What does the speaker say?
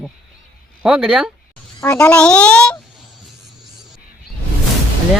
હો ઘડિયાળ. વાંધો નહીં. અલ્યા.